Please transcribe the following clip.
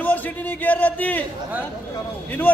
યુનિવર્સિટીની ગેરરીતિ.